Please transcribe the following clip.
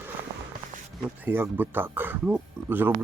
От якби так. Ну, зроблю.